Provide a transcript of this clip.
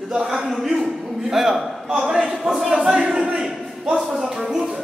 Do Akaki no 1000? No 1000. Aí, ó. Ó, peraí, posso fazer? Peraí. Posso fazer uma pergunta?